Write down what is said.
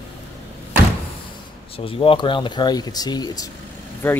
So as you walk around the car, you can see it's very